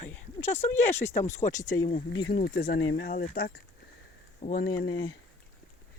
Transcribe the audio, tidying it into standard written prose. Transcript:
Ну, часом є щось там, схочеться йому бігнути за ними, але так вони не.